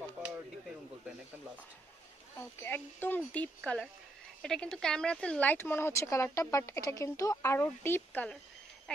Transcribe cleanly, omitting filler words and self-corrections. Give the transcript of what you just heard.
Deep maroon বলবেন, একদম last. ওকে, একদম ডিপ কালার। এটা কিন্তু ক্যামেরাতে লাইট মনে হচ্ছে কালারটা, বাট এটা কিন্তু আরও ডিপ কালার।